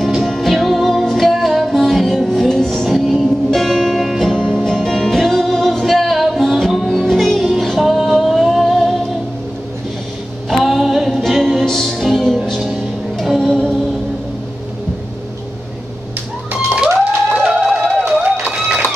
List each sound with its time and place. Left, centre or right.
0.2 s music: centre
4.3 s music: centre
10.5 s a sound: centre
11.1 s music: centre
17.4 s music: centre
18.2 s run: right